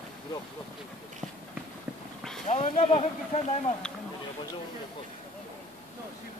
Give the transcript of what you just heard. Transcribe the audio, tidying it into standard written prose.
Ya önüne bakıp gitsen dayım arkasında.